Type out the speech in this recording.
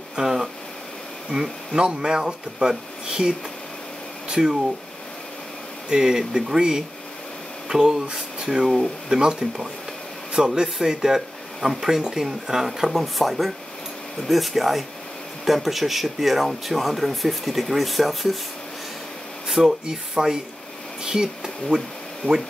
Not melt, but heat to a degree close to the melting point. So let's say that I'm printing carbon fiber with this guy. Temperature should be around 250 degrees Celsius. So if I heat with